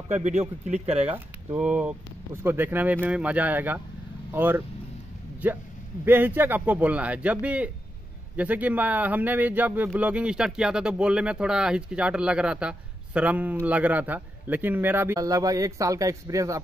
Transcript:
आपका वीडियो को क्लिक करेगा तो उसको देखने में भी मज़ा आएगा। और बेहिचक आपको बोलना है। जब भी जैसे कि हमने भी जब ब्लॉगिंग स्टार्ट किया था तो बोलने में थोड़ा हिचकिचाहट लग रहा था, शर्म लग रहा था, लेकिन मेरा भी लगभग 1 साल का एक्सपीरियंस।